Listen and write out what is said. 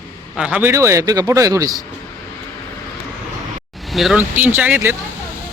हा व्हिडिओ आहे, ते का फोटो आहे थोडीच. मित्रांनो, तीन चहा घेतलेत.